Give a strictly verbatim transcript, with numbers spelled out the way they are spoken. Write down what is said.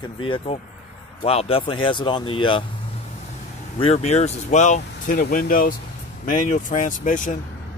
Vehicle. Wow, definitely has it on the uh, rear mirrors as well. Tinted windows, manual transmission.